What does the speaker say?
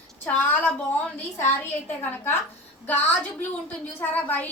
చాలా బాగుంది శారీ అయితే కనుక. గాజు బ్లూ ఉంటుంది చూసారా, వైలెట్.